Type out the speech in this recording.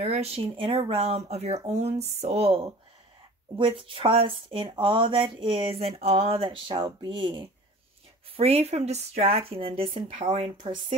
Nourishing inner realm of your own soul with trust in all that is and all that shall be. Free from distracting and disempowering pursuits.